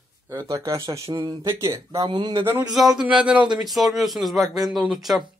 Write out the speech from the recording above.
Evet arkadaşlar, şimdi peki ben bunu neden ucuz aldım, nereden aldım hiç sormuyorsunuz. Bak ben de unutacağım.